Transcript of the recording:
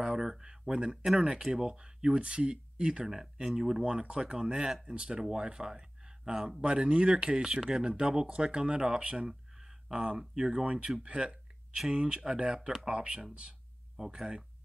Router with an internet cable, you would see Ethernet, and you would want to click on that instead of Wi-Fi. But in either case, you're going to double click on that option. You're going to pick Change Adapter Options, okay?